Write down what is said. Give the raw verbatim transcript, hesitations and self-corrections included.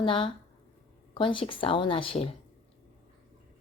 건식 사우나실.